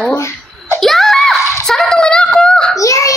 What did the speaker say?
Ya! Sana tungguin aku. Iya.